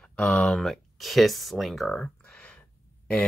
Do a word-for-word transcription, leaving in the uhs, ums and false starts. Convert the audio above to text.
Um, Kiss Linger.